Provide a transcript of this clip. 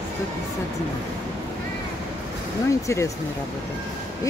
150 динаров. Ну, интересная работа. И